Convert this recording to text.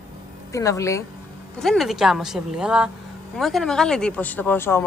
Την αυλή, που δεν είναι δικιά μας η αυλή, αλλά μου έκανε μεγάλη εντύπωση το πόσο όμορφο.